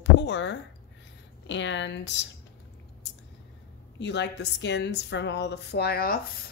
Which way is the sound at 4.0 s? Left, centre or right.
Left.